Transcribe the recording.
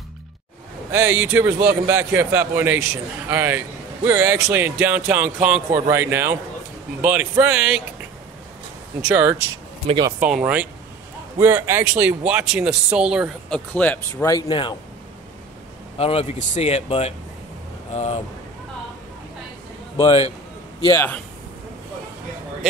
Hey, YouTubers, welcome back here at Fatboy Nation. All right, we are actually in downtown Concord right now. Buddy Frank in church. Let me get my phone right. We are actually watching the solar eclipse right now. I don't know if you can see it, but yeah.